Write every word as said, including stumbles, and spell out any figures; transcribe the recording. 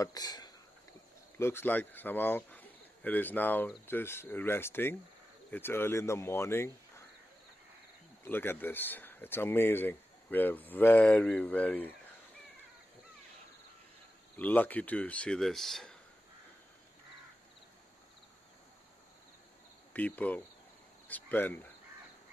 Looks like somehow it is now just resting. It's early in the morning. Look at this. It's amazing. We are very, very lucky to see this. People spend.